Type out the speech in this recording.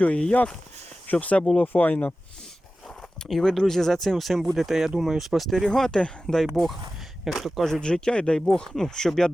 І як, щоб все було файно. І ви, друзі, за цим всім будете, я думаю, спостерігати. Дай Бог, як то кажуть, життя, і дай Бог, ну, щоб я.